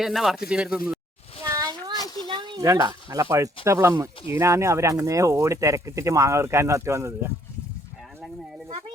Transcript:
എന്നെ പറിച്ചിട്ട് ഇവർ തിന്നത്. വേണ്ട, നല്ല പഴുത്ത പ്ലം. ഇതിനാണ് അവരങ്ങനെ ഓടി തിരക്കിട്ടിട്ട് മാങ്ങ പെറുക്കാൻ നടത്തി വന്നത്. ഞാനങ്ങ് മേലെ.